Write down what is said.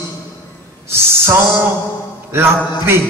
San lape.